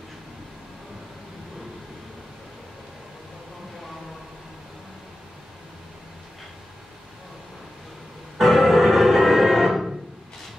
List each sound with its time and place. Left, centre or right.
8.4 s music: centre